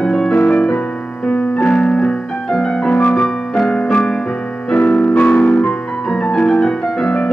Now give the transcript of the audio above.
(no speech)